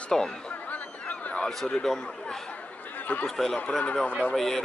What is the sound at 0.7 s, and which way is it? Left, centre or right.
Honk, left.